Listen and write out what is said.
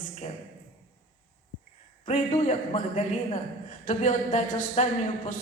Прийду, як Магдаліна, тобі отдать останню.